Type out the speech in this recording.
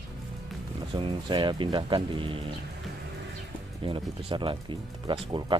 Langsung saya pindahkan di yang lebih besar lagi, bekas kulkas.